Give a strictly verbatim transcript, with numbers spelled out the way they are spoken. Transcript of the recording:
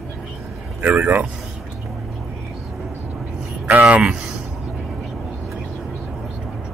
Here we go. Um.